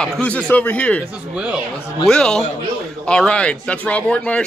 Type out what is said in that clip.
Who's this over here? This is Will. This is Will? Will. All right, that's Rob Ortmayer.